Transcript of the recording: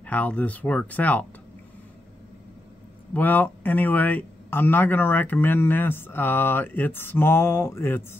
how this works out. Well, anyway, I'm not going to recommend this. It's small. It's